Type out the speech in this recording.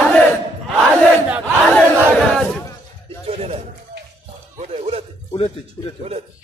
ሁለት እጅ፣ ሁለት።